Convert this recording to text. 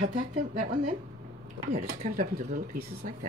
Cut that one then? Yeah, just cut it up into little pieces like that.